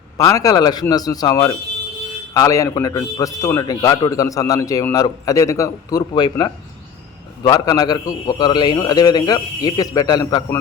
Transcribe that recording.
పానకాల లక్ష్మీనరసింహ స్వామివారి ఆలయానికి ఉన్నటువంటి ప్రస్తుతం ఉన్నటువంటి ఘాట్ రోడ్డుకు అనుసంధానం చేయనున్నారు. అదేవిధంగా తూర్పు వైపున ద్వారకా నగర్కు ఒక లైను, అదేవిధంగా ఏపీఎస్ బెటాలియన్ ప్రక్కన.